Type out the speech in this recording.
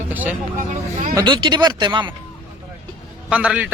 कसे मग दूध किती भरतंय मामा? 15 लिटर.